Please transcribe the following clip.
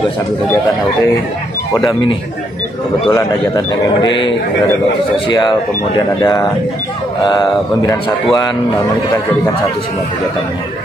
Sambil kegiatan HUT Kodam ini, kebetulan ada kegiatan TMMD, kemudian ada bakti sosial, kemudian ada pembinaan satuan, namun kita jadikan satu semua kegiatannya.